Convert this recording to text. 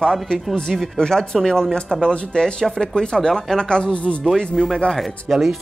Fábrica, inclusive eu já adicionei ela nas minhas tabelas de teste e a frequência dela é na casa dos 2000 MHz. E além de